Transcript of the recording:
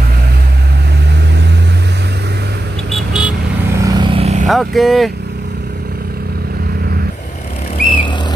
Oke.